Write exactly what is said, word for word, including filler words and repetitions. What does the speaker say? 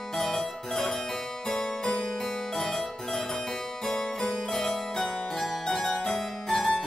(no speech)